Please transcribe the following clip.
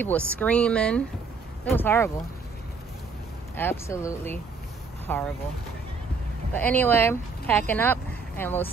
People were screaming. It was horrible. Absolutely horrible. But anyway, packing up, and we'll